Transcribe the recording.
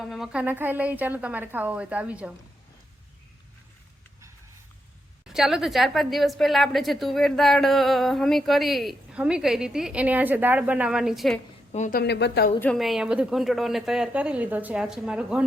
અમે મખાના ખાઈ લઈએ. ચાલો, તમારે ખાવા હોય તો આવી જાઓ. ચાલો, તો 4-5 દિવસ પહેલાં આપણે જે તુવેર દાળ હમી કરી હતી, એને આજે દાળ બનાવવાની છે. હું તમને બતાવું. જો, મેં અહીંયા બધું ઘંટડોને તૈયાર કરી લીધો છે. આ છે મારો.